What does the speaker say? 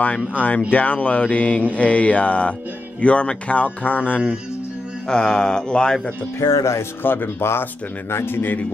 I'm downloading a Jorma Kaukonen live at the Paradise Club in Boston in 1981.